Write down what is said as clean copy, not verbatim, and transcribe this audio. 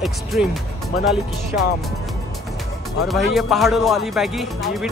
Extreme Manali की शाम। और भाई ये पहाड़ों वाली मैगी, ये भी।